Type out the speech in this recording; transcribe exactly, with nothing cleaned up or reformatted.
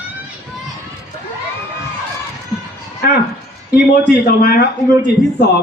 อ่ะอีโมจิต่อมาครับอีโมจิที่สอง